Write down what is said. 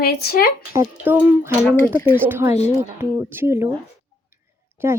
হয়েছে। একদম ভালো মতো পেস্ট হয়নি, একটু ছিল। যাই।